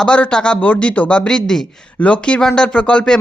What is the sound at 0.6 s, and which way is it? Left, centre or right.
Speech, left.